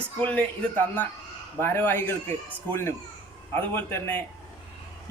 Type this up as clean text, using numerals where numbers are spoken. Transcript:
സ്കൂളിൽ ഇത് തന്ന ഭാരവാഹികൾക്ക് സ്കൂളിനും അതുപോലെ തന്നെ.